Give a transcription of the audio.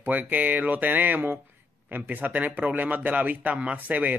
Después que lo tenemos, empieza a tener problemas de la vista más severos.